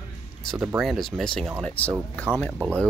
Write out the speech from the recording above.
So the brand is missing on it, so comment below.